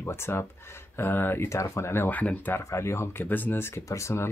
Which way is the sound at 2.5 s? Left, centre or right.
Left.